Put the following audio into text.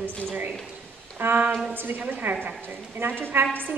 Missouri, to become a chiropractor. And after practicing